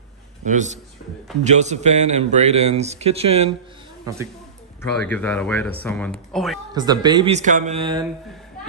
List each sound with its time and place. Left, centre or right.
0.5 s a man's voice: centre
4.9 s speech: centre
6.7 s a man's voice: centre